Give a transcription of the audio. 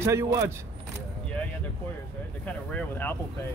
Tell you what. Yeah, they're quarters, right? They're kind of rare with Apple Pay.